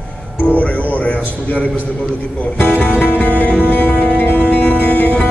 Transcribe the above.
Ore e ore a studiare queste cose tipo.